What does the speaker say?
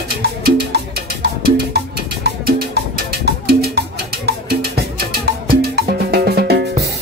(no speech)